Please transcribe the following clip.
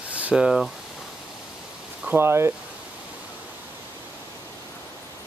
So, it's quiet.